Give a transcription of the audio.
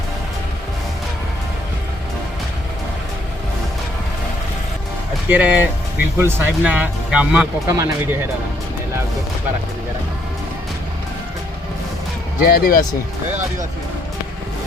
અત્યારે બિલકુલ સાહેબના ગામમાં કોકામાના વિડીયો હેરા એટલે ખબર રાખીને જરા. જય આદિવાસી. જય આદિવાસી.